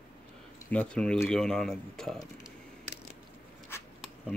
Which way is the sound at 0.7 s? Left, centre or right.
Centre.